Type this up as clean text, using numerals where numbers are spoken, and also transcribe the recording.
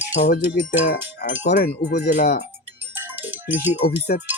সহযোগিতা করেন উপজেলা কৃষি অফিসার?